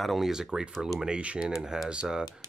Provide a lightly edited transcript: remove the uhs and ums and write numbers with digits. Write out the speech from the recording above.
Not only is it great for illumination and has